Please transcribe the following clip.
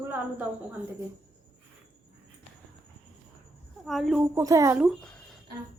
আলু দাও ওখান থেকে। আলু কোথায়? আলু।